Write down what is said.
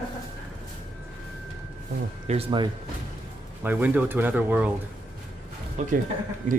Oh, here's my window to another world. Okay.